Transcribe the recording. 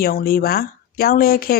ရုံလေးပါ။ပြောင်းလဲခဲ့။